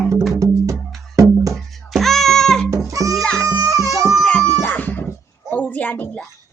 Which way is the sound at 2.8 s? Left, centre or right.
Right.